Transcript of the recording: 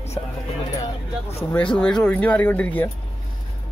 സുമേഷ് ഒഴിഞ്ഞു മാറിക്കൊണ്ടിരിക്കുക.